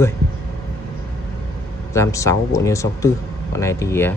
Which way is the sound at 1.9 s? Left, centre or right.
Centre.